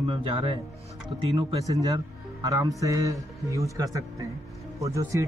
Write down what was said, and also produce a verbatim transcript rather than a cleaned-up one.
में जा रहे हैं तो तीनों पैसेंजर आराम से यूज कर सकते हैं। और जो सीट।